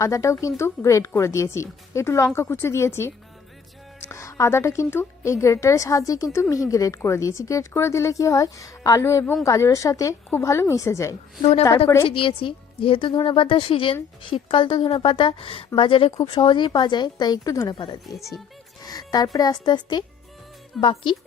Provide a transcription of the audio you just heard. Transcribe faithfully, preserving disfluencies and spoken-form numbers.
আদাটাও কিন্তু গ্রেট করে দিয়েছি, একটু লঙ্কা কুচি দিয়েছি। আদাটা কিন্তু এই গ্রেটারের সাহায্যে কিন্তু মিহি গ্রেট করে দিয়েছি। গ্রেট করে দিলে কি হয়, আলু এবং গাজরের সাথে খুব ভালো মিশে যায়। ধনে পাতা কুচি দিয়েছি, যেহেতু ধনে পাতার সিজন, শীতকাল তো ধনে পাতা বাজারে খুব সহজেই পাওয়া যায়, তাই একটু ধনে পাতা দিয়েছি। তারপরে আস্তে আস্তে বাকি।